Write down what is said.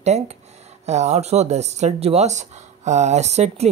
Tank. Also the sludge was settling.